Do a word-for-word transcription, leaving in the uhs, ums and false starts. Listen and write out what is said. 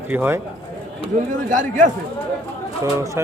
বিক্রি হয়। গাড়ি গেছে। তো।